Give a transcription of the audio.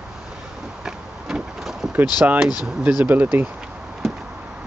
Good size, visibility.